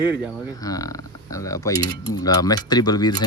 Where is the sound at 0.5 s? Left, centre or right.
Centre.